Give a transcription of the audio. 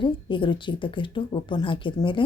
ಈಗ ರುಚಿಗೆ ತಕ್ಕಷ್ಟು ಉಪ್ಪನ್ನು ಹಾಕಿದ ಮೇಲೆ.